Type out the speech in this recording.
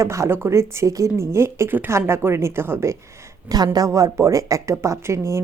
ভালো করে ছেঁকে নিয়ে একটু ঠান্ডা করে নিতে হবে। ঠান্ডা হওয়ার পরে একটা পাত্রে নিয়ে।